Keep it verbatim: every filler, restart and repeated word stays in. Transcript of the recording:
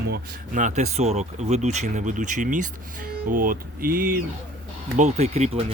На Т сорок ведучий, неведучий міст. От, і болти кріплення.